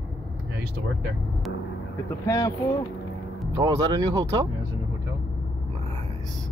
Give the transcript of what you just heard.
Yeah, I used to work there. Hit the pan, fool. Oh, is that a new hotel? Yeah, it's a new hotel. Nice.